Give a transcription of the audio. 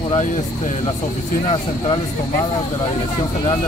Por ahí las oficinas centrales tomadas de la Dirección General de